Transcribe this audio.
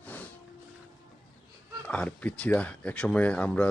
আর পিচ্চিরা একসময় আমরা।